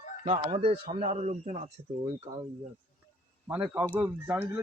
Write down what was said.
না, আমাদের সামনে আরো লোকজন আছে তো, ওই ইয়ে আছে। মানে কাউকে জানিয়ে দিলে।